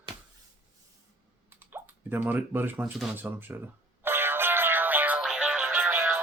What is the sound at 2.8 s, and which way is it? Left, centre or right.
Speech, centre.